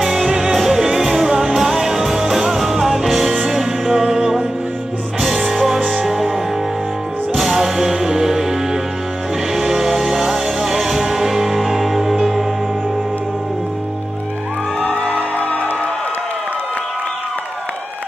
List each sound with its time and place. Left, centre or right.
0.0 s music: centre
7.3 s music: centre
9.5 s music: centre
14.8 s music: left